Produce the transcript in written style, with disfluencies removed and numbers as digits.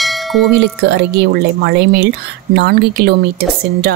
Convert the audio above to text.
கோவிலுக்கு அருகே உள்ள மலைமேல் 4 கிலோமீட்டர் சென்றால்.